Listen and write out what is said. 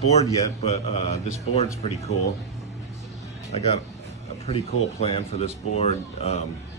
Board yet, but this board's pretty cool. I got a pretty cool plan for this board.